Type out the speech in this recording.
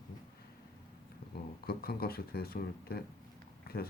그리고 극한값에 대해서 올 때.